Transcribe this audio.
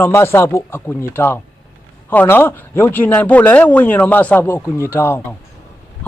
တော်မစဖို့အကူအညီတောင်းဟုတ်နော်။ယုံကြည်နိုင်ဖို့လည်းဝိညာဉ်တော်မစဖို့အကူအညီတောင်း။